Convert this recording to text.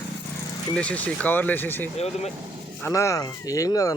కింద వేసేసి, కవర్లు వేసేసి. అన్నా, ఏం కాదు.